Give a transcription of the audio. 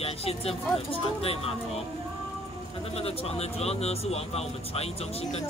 宜兰县政府的船队码头。那他们的船呢，主要呢是往返我们传艺中心跟。